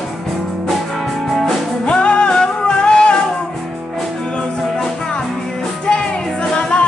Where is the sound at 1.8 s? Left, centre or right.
Left.